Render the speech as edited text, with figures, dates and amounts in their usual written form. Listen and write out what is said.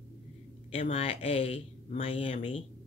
MIA Miami.